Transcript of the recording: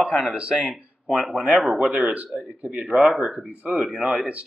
Kind of the same whenever, whether it could be a drug or it could be food, you know, it's